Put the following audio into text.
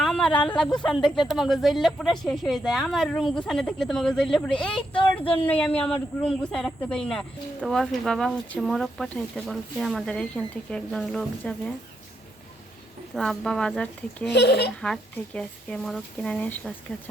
আমার আল্লাহ গুছান দেখলে তোমাকে জইলে পুরো শেষ হয়ে যায়, আমার রুম গুছানো দেখলে তোমাকে জইলে পুরো। এই তোর জন্যই আমি আমার রুম গুছায় রাখতে পারি না। তো ওয়াফির বাবা হচ্ছে মোরগ পাঠাইতে বলছে, আমাদের এখান থেকে একজন লোক যাবে। তো আব্বা বাজার থেকে হাট থেকে আজকে মোরগ কিনে নিয়ে আসলো। আজকে হচ্ছে।